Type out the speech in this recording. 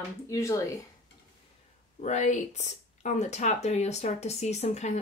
Usually right on the top there, you'll start to see some kind